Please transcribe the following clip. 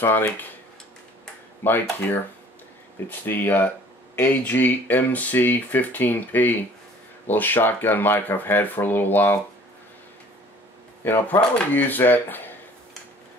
Sonic mic here. It's the AGMC 15P little shotgun mic I've had for a little while. And I'll probably use that.